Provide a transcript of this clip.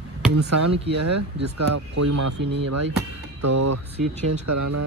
इंसान किया है जिसका कोई माफ़ी नहीं है भाई। तो सीट चेंज कराना।